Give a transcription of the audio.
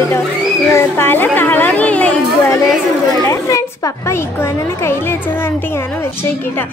കേട്ടോ. പല കളറിലുള്ള ഇഗ്വാനാസ് ഉണ്ട് ഇവിടെ. ഫ്രണ്ട്സ്, പപ്പ ഇഗ്വാനെ കയ്യിൽ വെച്ചത് കണ്ടിട്ട് ഞാനും വെച്ച് നോക്കിട്ടോ.